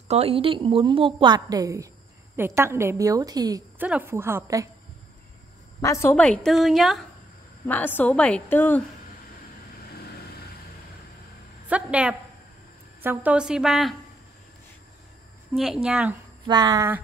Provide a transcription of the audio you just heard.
Có ý định muốn mua quạt để tặng để biếu thì rất là phù hợp đây. Mã số 74 nhá. Mã số 74. Rất đẹp. Dòng Toshiba. Nhẹ nhàng và